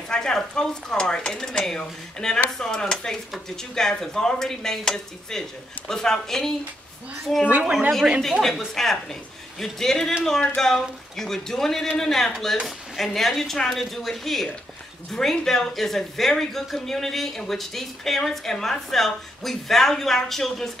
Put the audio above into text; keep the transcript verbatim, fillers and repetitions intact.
I got a postcard in the mail, and then I saw it on Facebook that you guys have already made this decision without any forum or We were never informed. anything that was happening. You did it in Largo, you were doing it in Annapolis, and now you're trying to do it here. Greenbelt is a very good community in which these parents and myself, we value our children's